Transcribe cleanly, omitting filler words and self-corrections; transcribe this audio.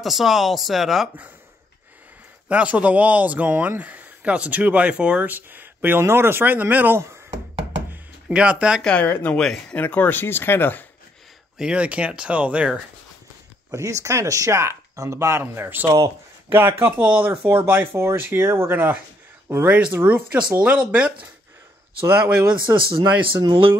The saw all set up. That's where the wall's going. Got some 2x4s. But you'll notice right in the middle, got that guy right in the way. And of course, he's kind of, you really can't tell there, but he's kind of shot on the bottom there. So got a couple other 4x4s here. We're going to raise the roof just a little bit, so that way this is nice and loose.